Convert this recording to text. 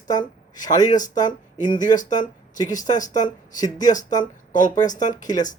স্থান, শারীরস্থান, ইন্দ্রিয় স্থান, চিকিৎসা স্থান, সিদ্ধি স্থান, কল্পস্থান, খিল।